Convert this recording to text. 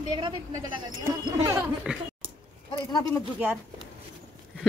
देख रहा इतना जड़ा कर दिया। अरे इतना भी मत झुक यार।